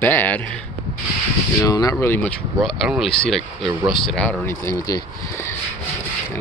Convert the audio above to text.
Bad, you know, not really much. I don't really see like they're rusted out or anything, but they kind